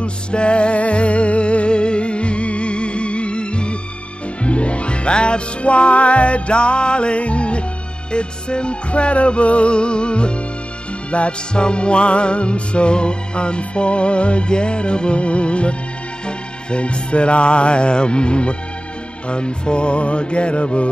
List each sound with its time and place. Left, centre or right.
0.0 s music: left